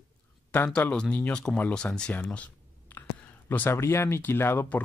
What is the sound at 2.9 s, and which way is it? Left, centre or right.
Whispering, left.